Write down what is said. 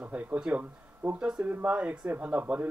भएको थियो। उक्त शिविरमा 100 भन्दा बढी।